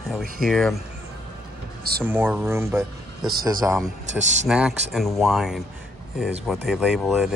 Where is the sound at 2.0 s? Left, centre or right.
Centre.